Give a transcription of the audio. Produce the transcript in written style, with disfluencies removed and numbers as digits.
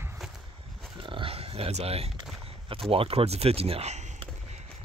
As I have to walk towards the 50 now.